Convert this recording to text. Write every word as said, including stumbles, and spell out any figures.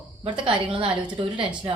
ഇവിടുത്തെ കാര്യങ്ങളൊന്നും ആലോചിച്ചിട്ട് ഒരു ടെൻഷനും.